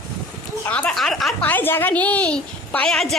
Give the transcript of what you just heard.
আবার আর আর পায়ে জায়গা নেই, পায়ে আর।